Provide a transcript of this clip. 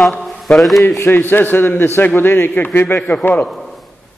Преди 60-70 години какви беха хората.